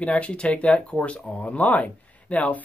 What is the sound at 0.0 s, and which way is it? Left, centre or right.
Speech, left.